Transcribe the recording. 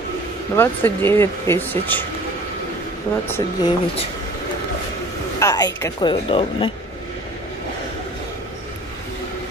29 тысяч. 29. Ай, какой удобный.